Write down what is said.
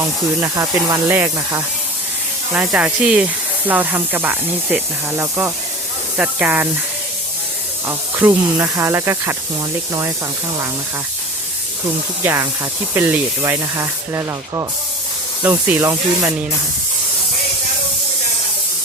รองพื้นนะคะ เป็นวันแรกนะคะ หลังจากที่เราทำกระบะนี้เสร็จนะคะ เราก็ จัดการ เอาคลุมนะคะ แล้วก็ขัดหัวเล็กน้อยฝั่งข้างหลังนะคะ คลุมทุกอย่างค่ะที่เป็นเลดไว้นะคะ แล้วเราก็ ลงสีรองพื้นวันนี้นะคะ